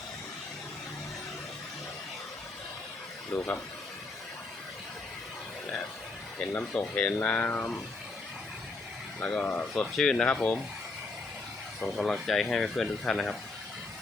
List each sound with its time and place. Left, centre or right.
3.3 s speech: centre
6.4 s speech: centre
9.2 s speech: centre
11.8 s speech: centre